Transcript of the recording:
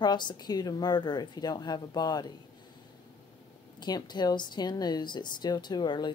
Prosecute a murder if you don't have a body? Kemp tells 10 News it's still too early